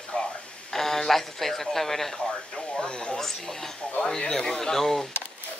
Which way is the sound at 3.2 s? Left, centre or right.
Centre.